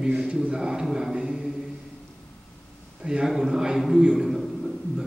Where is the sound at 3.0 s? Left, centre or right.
Centre.